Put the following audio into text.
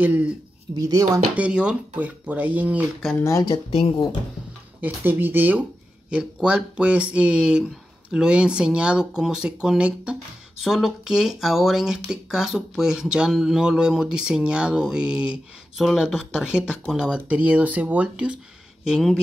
El video anterior, pues por ahí en el canal ya tengo este video, el cual pues lo he enseñado cómo se conecta, solo que ahora en este caso pues ya no lo hemos diseñado, solo las dos tarjetas con la batería de 12 voltios. En un